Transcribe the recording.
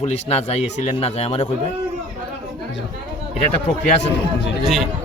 Police না যায়, এসিলেন না যায়, আমারে কইবে। এটা একটা প্রক্রিয়া আছে তো।